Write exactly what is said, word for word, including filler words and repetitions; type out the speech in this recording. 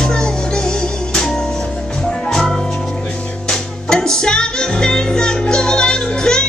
Friday. And Saturdays I go out and play.